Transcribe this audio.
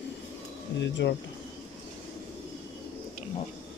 এই যে জোড়াটা, এটা নর।